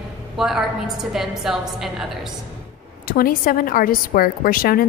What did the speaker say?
what art means to themselves and others. 27 artists' work were shown in